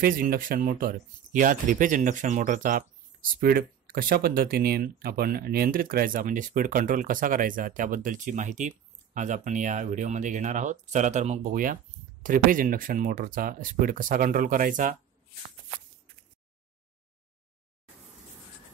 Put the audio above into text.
Phase induction motor, या three phase induction मोटरचा speed कशा पद्धतीने आपण नियंत्रित करायचा, म्हणजे स्पीड कंट्रोल कसा करायचा, त्याबद्दलची माहिती आज आपण या व्हिडिओमध्ये घेणार आहोत. चला तर मग बघूया three phase induction मोटरचा स्पीड कसा कंट्रोल करायचा.